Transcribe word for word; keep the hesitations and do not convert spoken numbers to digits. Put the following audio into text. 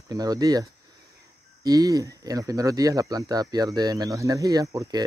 Primeros días. Y en los primeros días la planta pierde menos energía porque